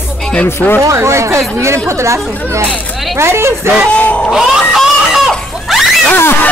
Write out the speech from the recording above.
Maybe four. Four, because we didn't put the last one. Yeah. Ready? Set.